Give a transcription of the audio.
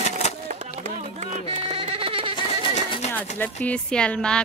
अनि हजुरलाई पियुसिएलमा।